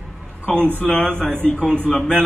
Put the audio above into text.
Councillors, I see Councillor Bella.